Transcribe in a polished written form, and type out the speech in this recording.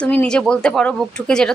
তুমি নিজে বলতে পারো বুক ঠুকে যেটা।